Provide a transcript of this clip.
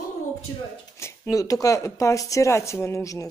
Голову обтирать. Ну, только постирать его нужно.